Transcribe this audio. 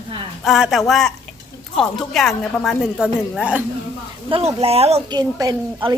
แต่ว่า ของทุกอย่างเนี่ยประมาณ1ต่อ1แล้ว สรุปแล้วเรากินเป็น